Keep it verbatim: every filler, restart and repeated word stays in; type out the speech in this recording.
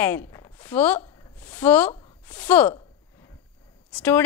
F, F, F. Students.